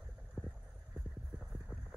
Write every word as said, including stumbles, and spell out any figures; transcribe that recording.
(no speech)